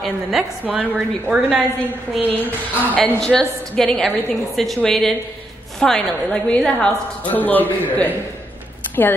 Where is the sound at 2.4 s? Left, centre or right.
Left.